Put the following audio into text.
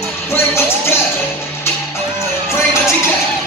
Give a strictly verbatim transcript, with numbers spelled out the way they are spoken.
Bring what you got. Bring what you got.